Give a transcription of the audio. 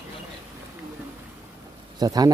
สถาน